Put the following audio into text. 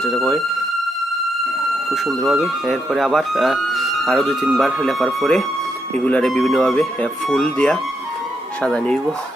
যেটা কয়, খুব সুন্দরভাবে। এরপরে আবার আরো দুই তিনবার লেপার পরে এগুলারে বিভিন্নভাবে ফুল দিয়া সাজানি হইব।